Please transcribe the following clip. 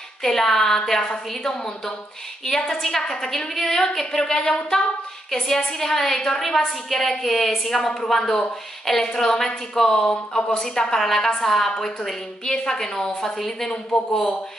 Te la facilita un montón. Y ya está, chicas, que hasta aquí el vídeo de hoy, que espero que os haya gustado, que si es así, déjame dedito arriba si quieres que sigamos probando electrodomésticos o cositas para la casa, puesto de limpieza, que nos faciliten un poco.